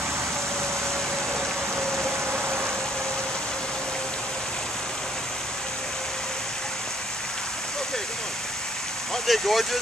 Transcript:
Okay, come on. Aren't they gorgeous?